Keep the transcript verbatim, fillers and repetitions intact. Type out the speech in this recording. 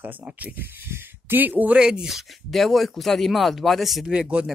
Znači, ti uvrediš devojku, tad imala dvadeset dve godine.